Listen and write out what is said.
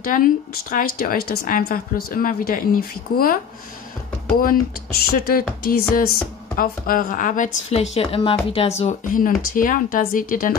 Dann streicht ihr euch das einfach bloß immer wieder in die Figur und schüttelt dieses auf eure Arbeitsfläche immer wieder so hin und her. Und da seht ihr dann